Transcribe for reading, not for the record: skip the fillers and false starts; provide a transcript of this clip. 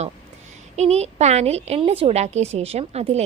ഇനി പാനിൽ എണ്ണ ചൂടാക്കിയ ശേഷം അതിലേക്ക്